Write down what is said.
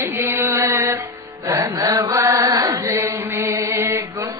தனவாஜை நீக்கும்.